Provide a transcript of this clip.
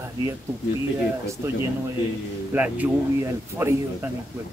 Tupida, esto lleno de la lluvia, el frío tan hijo.